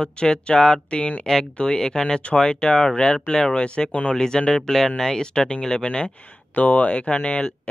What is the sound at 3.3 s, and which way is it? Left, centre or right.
Speech, centre.